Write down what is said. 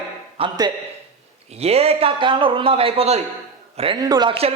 అంతే, ఏకకాలంలో రుణమాఫీ అయిపోతుంది. 2 లక్షలు.